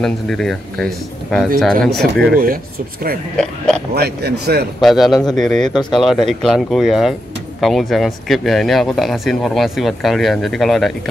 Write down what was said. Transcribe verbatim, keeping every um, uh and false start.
Sendiri ya guys, bacanan sendiri. Follow ya, subscribe, like and share. Bacanan sendiri. Terus kalau ada iklanku ya, kamu jangan skip ya. Ini aku tak kasih informasi buat kalian. Jadi kalau ada iklan.